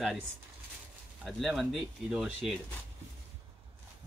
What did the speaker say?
சாரீஸ். அதில் வந்து இது ஒரு ஷேடு.